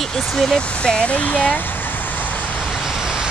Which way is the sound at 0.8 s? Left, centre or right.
Left.